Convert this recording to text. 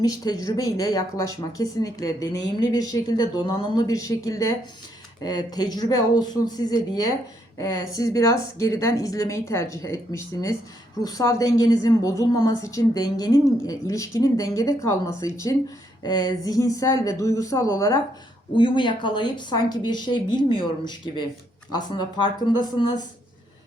Tecrübe ile yaklaşma. Kesinlikle deneyimli bir şekilde, donanımlı bir şekilde tecrübe olsun size diye siz biraz geriden izlemeyi tercih etmişsiniz. Ruhsal dengenizin bozulmaması için, ilişkinin dengede kalması için zihinsel ve duygusal olarak uyumu yakalayıp sanki bir şey bilmiyormuş gibi. Aslında farkındasınız.